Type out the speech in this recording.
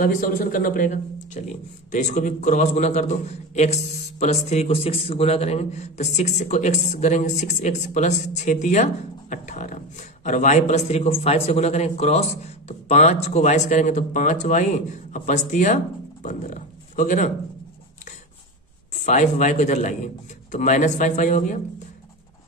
भी सॉल्यूशन करना पड़ेगा। चलिए तो इसको भी क्रॉस गुना कर दो, x plus 3 को 6 गुना करेंगे तो 6 को x करेंगे 6x plus 6 तिया 18, और y plus 3 को 5 से गुना करेंगे क्रॉस तो 5 को y से करेंगे तो 5y और 5 तिया 15 हो गया ना। 5y को इधर लाइए तो -5y हो गया।